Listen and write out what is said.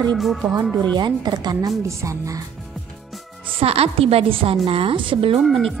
Ribu pohon durian tertanam di sana. Saat tiba di sana, sebelum menikmati